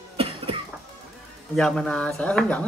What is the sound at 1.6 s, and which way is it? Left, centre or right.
Speech, centre.